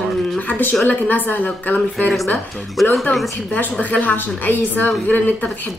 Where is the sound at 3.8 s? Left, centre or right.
Left.